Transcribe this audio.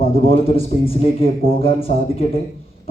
അതുപോലത്തെ ഒരു സ്പേസിലേക്ക് പോകാൻ സാധിക്കട്ടെ.